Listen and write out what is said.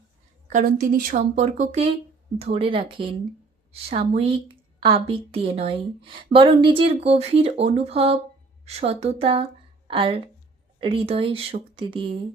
কারণ তিনি সম্পর্ককে ধরে রাখেন সাময়িক আবেগ দিয়ে নয়, বরং নিজের গভীর অনুভব, সততা আর হৃদয়ের শক্তি দিয়ে।